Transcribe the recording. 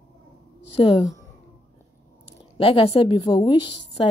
So, like I said before, which side